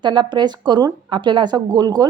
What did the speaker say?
त्याला प्रेस करून आपल्याला असं गोल गोल.